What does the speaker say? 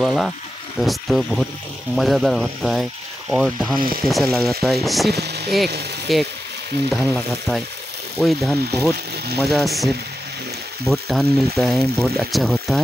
वाला दोस्तों बहुत मज़ेदार होता है। और धान कैसे लगाता है, सिर्फ एक एक धान लगाता है, वही धान बहुत मज़ा से बहुत धान मिलता है, बहुत अच्छा होता है।